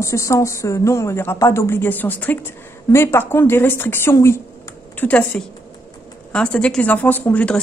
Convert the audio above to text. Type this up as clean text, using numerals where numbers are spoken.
En ce sens, non, il n'y aura pas d'obligation stricte, mais par contre, des restrictions, oui, tout à fait. Hein, c'est-à-dire que les enfants seront obligés de